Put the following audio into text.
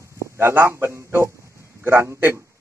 Dalam bentuk grantim.